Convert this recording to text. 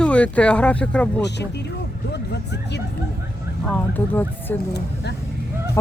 Працюєте, а графік З роботи? 4 до 22. А, до 22. Так.